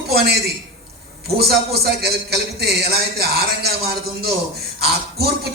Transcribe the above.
అనేది పూస పూస కలిపితే ఎలా అయితే హారంగా మారుతుందో ఆ కూర్పు.